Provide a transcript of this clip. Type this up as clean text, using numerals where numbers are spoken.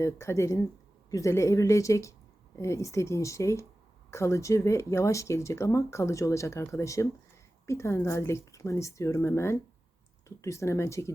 Kaderin güzele evrilecek. İstediğin şey kalıcı ve yavaş gelecek ama kalıcı olacak arkadaşım. Bir tane daha dilek tutmanı istiyorum hemen. Tuttuysan hemen çekeceğim.